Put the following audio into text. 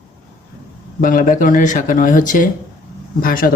বাংলা ব্যাকরণের শাখা 9 হচ্ছে ভাষা।